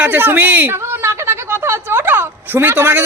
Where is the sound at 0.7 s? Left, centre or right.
Right.